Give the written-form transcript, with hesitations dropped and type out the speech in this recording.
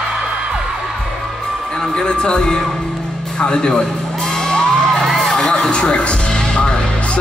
And I'm gonna tell you how to do it. I got the tricks. All right.